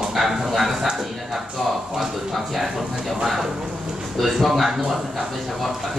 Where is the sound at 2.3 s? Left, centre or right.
Centre.